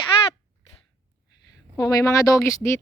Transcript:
At! Oh, may mga doggies dito.